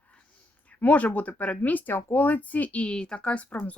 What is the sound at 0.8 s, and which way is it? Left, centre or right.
A woman's voice, left.